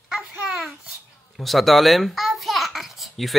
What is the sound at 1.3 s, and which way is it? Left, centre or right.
Babbling, centre.